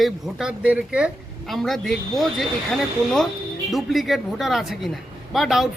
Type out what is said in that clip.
এই ভোটারদেরকে আমরা দেখব যে এখানে কোনো ডুপ্লিকেট ভোটার আছে কিনা বা ডাউট।